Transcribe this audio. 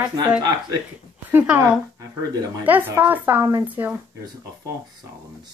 It's not toxic. No. I've heard that it might be toxic. That's false Solomon seal. There's a false Solomon.